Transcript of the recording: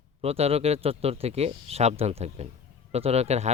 প্রতারকের চত্বর থেকে সাবধান থাকবেন। প্রতারকের হাত।